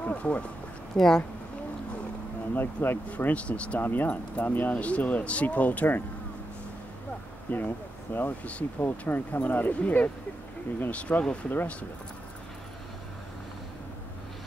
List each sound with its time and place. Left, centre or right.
0.0 s speech: left
0.9 s speech: centre
2.5 s speech: left
3.1 s speech: left
7.5 s speech: left
8.3 s speech: left